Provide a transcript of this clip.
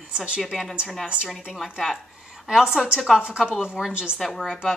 so she abandons her nest or anything like that. I also took off a couple of oranges that were above.